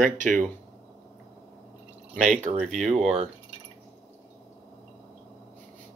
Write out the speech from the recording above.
Drink to make or review or.